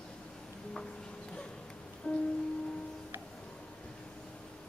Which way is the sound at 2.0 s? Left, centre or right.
Left.